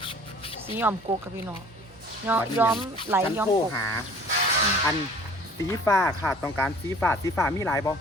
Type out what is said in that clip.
สีย้อมกกค่ะพี่น้อง ย้อมไหล ฉัน ย้อมกก โทรหา อันสีฟ้าค่ะ ต้องการสีฟ้า สีฟ้ามีหลายบ่